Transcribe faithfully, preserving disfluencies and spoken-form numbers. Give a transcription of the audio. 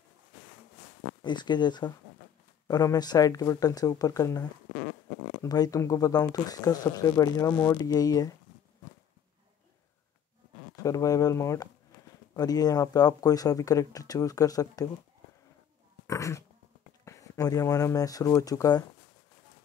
इसके जैसा, और हमें साइड के बटन से ऊपर करना है। भाई तुमको बताऊं तो इसका सबसे बढ़िया मोड यही है, सर्वाइवल मोड। और ये यहाँ पे आप कोई सा भी करेक्टर चूज़ कर सकते हो। और ये हमारा मैच शुरू हो चुका है।